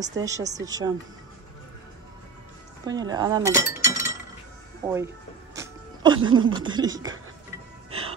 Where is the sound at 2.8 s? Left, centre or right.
Centre.